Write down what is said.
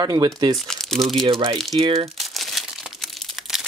Starting with this Lugia right here.